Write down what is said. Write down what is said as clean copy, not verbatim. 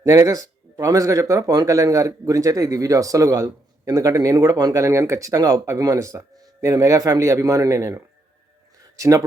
నేనైతే ప్రామిస్గా చెప్తాను, పవన్ కళ్యాణ్ గారి గురించి అయితే ఇది వీడియో అస్సలు కాదు. ఎందుకంటే నేను కూడా పవన్ కళ్యాణ్ గారిని ఖచ్చితంగా అభిమానిస్తాను. నేను మెగా ఫ్యామిలీ అభిమానునే. నేను చిన్నప్పుడు.